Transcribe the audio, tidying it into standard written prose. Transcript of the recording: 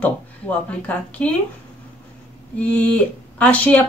Tom. Vou aplicar aqui. E achei a